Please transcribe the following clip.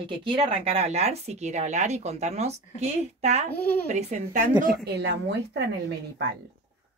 El que quiera arrancar a hablar, si quiere hablar y contarnos qué está presentando en la muestra en el Melipal.